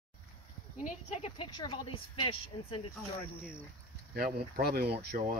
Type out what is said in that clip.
You need to take a picture of all these fish and send it to Jordan. Yeah, it probably won't show up.